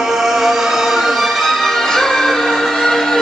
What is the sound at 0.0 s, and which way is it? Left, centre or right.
Music, centre.